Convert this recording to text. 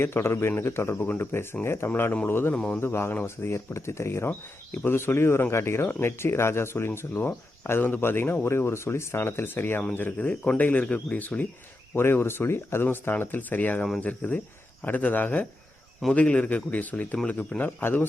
தொடர்பு எண்ணுக்கு தொடர்பு கொண்டு பேசுங்க. தமிழ்நாடு முழுவதும் நம்ம வந்து வாகன வசதி ஏற்படுத்தி தருகிறோம். இப்போது சுழி விவரம் காட்டுகிறோம். நெற்றி ராஜா சுழின்னு சொல்லுவோம். அது வந்து பார்த்திங்கன்னா ஒரே ஒரு சுழி ஸ்தானத்தில் சரியாக அமைஞ்சிருக்குது. கொண்டையில் இருக்கக்கூடிய சுழி ஒரே ஒரு சுழி, அதுவும் ஸ்தானத்தில் சரியாக அமைஞ்சிருக்குது. அடுத்ததாக முதுகில் இருக்கக்கூடிய சுழி திமிலுக்கு பின்னால் அதுவும்